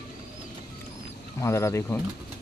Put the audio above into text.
মাদাটা দেখুন।